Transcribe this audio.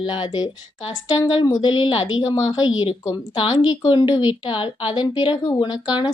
கஷ்டங்கள் முதலில் அதிகமாக இருக்கும். தாங்கிக் கொண்டு விட்டால் அதன் பிறகு உனக்கான.